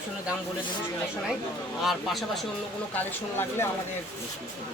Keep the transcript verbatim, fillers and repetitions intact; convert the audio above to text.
দাম বলে দেবো, সমস্যা নাই। আর পাশাপাশি অন্য কোনো কালেকশন লাগলে আমাদের।